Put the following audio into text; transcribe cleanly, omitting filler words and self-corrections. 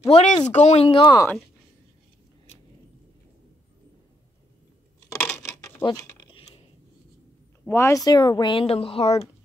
What is going on? What? Why is there a random hard?